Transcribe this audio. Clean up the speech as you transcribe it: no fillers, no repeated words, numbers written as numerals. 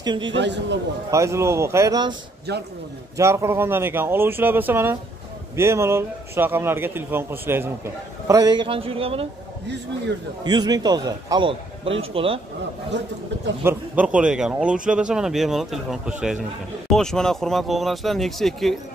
Kim deydi? Fayzulla bobo. Fayzulla bobo. Qayerdansiz? Jarqo'rg'ondan. Jarqo'rg'ondan ekan. Oluvchilar bo'lsa, mana bemalol shu raqamlarga telefon qilishlaringiz mumkin. Пробег i qancha yurgan buni? 100 ming yurdi. 100 ming toza, halol. Birinchi qo'l, ha? Bir qo'l ekan. Oluvchilar bo'lsa, mana bemalol telefon qilishlaringiz mumkin. Xo'sh, mana hurmatli obunachilar, Nexia 2.